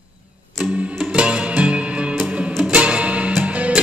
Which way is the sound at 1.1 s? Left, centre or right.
Right.